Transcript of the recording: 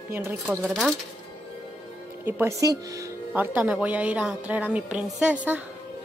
Bien ricos, ¿verdad? Y pues sí, ahorita me voy a ir a traer a mi princesa.